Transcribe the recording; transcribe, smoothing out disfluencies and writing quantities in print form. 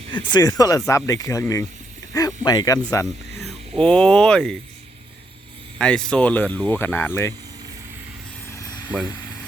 ซื้อโทรศัพท์ได้เครื่องหนึ่ง ไม้กันสั่น โอ้ย ไฮโซเลิศหรูขนาดเลย เบิ่ง